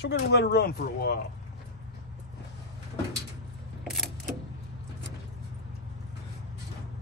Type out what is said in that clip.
So we're going to let her run for a while.